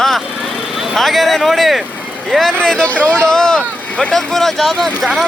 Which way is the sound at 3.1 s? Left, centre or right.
Centre.